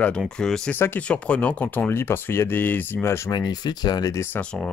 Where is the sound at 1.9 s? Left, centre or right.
Left.